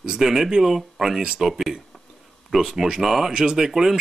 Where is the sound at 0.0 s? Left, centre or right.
Centre.